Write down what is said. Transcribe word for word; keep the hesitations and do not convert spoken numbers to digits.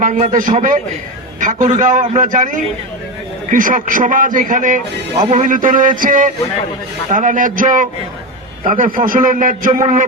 বাংলাদেশ হবে। ঠাকুরগাঁও আমরা জানি কৃষক সমাজ এখানে অবহেলিত রয়েছে, তারা ন্যায্য, তাদের ফসলের ন্যায্য মূল্য।